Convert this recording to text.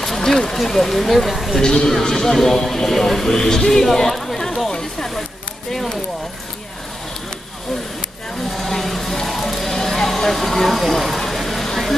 You do too, but you're nervous. Exhibitors to the walk, raised to the walk. You gotta watch where you're going. Stay on the wall. Yeah. Oh, that one's pretty. That's a beautiful one.